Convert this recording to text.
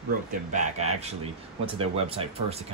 wrote them back. I actually went to their website first to kind